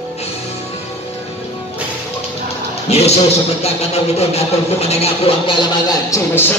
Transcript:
Yes, sir, sa pagkakataong ito, natulungan na nga po ang kalamangan.